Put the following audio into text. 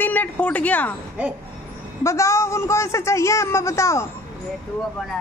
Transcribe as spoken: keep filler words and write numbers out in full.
Net फूट गया। बताओ उनको ऐसे चाहिए अम्मा, बताओ। बना।